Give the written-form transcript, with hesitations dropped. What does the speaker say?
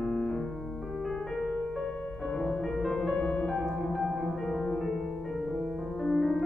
(no speech)